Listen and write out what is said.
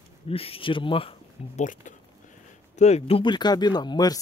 320 борт. Так, дубль кабина, мерс.